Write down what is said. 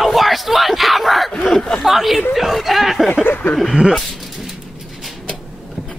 The worst one ever! How do you do that?